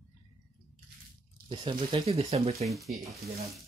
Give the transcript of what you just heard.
December 30, December 28, ganun.